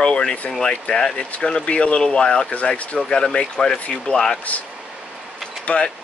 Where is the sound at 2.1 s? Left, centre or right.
Left.